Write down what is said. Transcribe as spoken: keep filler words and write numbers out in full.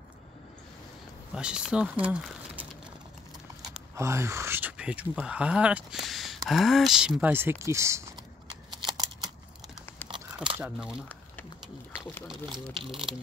맛있어. 어. 아휴, 저 배 좀 봐. 아, 아, 신발 새끼. 할아버지 안 나오나? 하우스 안에도 넣어야, 넣어야.